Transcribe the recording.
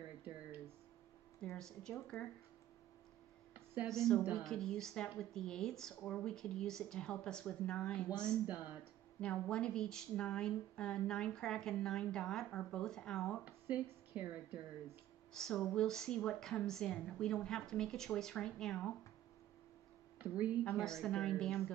Characters. There's a joker. 7 So we could use that with the eights, or we could use it to help us with nines. 1 dot. Now one of each nine, nine crack and 9 dot are both out. 6 characters. So we'll see what comes in. We don't have to make a choice right now. 3 Unless the 9 bam goes.